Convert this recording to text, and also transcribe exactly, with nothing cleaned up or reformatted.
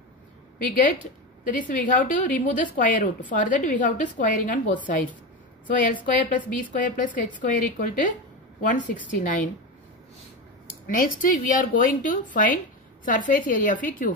We get, that is, we have to remove the square root. For that we have to squaring on both sides. So L square plus B square plus H square equal to one sixty-nine. Next we are going to find surface area of a cube.